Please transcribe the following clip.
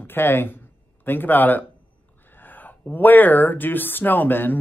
Okay, think about it. Where do snowmen